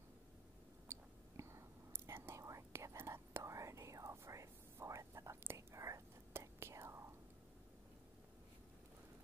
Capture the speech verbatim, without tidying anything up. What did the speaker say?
And they were given authority over a fourth of the earth to kill.